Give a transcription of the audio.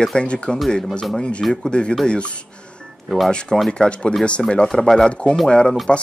Estar indicando ele, mas eu não indico devido a isso. Eu acho que é um alicate que poderia ser melhor trabalhado como era no passado.